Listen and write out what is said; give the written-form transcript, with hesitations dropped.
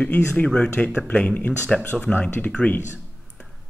To easily rotate the plane in steps of 90 degrees.